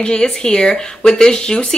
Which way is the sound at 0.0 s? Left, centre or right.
Left.